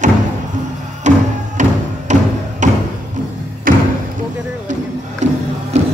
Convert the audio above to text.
Go get her leggings.